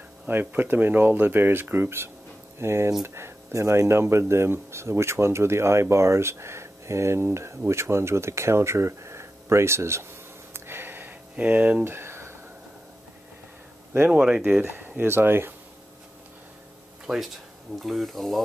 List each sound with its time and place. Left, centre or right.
0.3 s speech: right
10.5 s a sound: right
11.8 s a sound: right
14.1 s speech: centre
14.6 s speech: right
17.0 s speech: centre